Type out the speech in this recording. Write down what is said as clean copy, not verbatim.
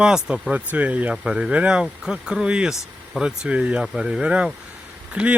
Вебасто працює, я перевіряв, круїз працює, я перевіряв.